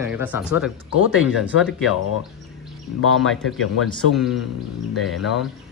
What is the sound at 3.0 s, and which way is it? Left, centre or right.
Speech, left.